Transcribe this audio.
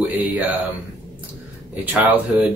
A childhood.